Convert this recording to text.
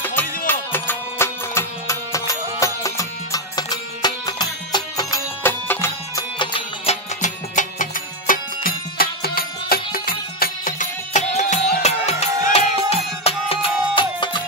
ସରିଯିବ।